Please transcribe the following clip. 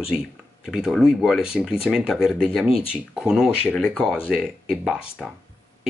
Così, capito? Lui vuole semplicemente avere degli amici, conoscere le cose e basta.